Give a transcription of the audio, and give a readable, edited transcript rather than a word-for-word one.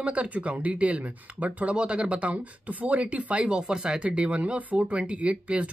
मैं कर चुका हूं डिटेल में, बट थोड़ा बहुत अगर बताऊं तो 485 ऑफर्स आए थे डे वन में और 428 प्लेस्ड।